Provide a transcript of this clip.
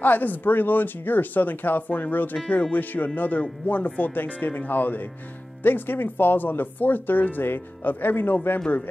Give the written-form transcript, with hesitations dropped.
Hi, this is Bernie Loyns, your Southern California Realtor, here to wish you another wonderful Thanksgiving holiday. Thanksgiving falls on the fourth Thursday of every November of